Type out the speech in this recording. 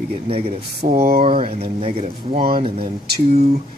We get negative 4, and then negative 1, and then 2.